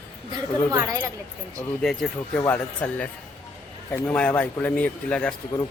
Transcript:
धडकन वाढायला लागलेत त्यांचे. हृदयाचे ठोके वाढत चालल्यात. काही मी माझ्या बायकोला मी एकटीला जास्त करून.